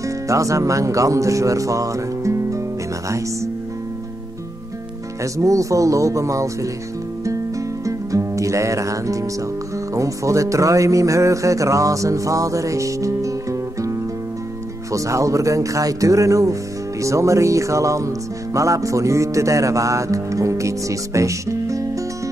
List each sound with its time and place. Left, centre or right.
0.0 s speech: right
5.2 s speech: right
7.8 s music: right
9.9 s speech: right
17.0 s music: right